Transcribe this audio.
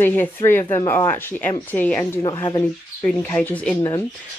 See here, 3 of them are actually empty and do not have any brooding cages in them.